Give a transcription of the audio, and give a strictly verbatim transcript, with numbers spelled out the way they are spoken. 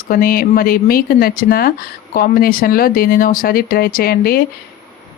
కొని మరి మీకు నచ్చిన కాంబినేషన్లో దీనిని ఒకసారి ట్రై చేయండి.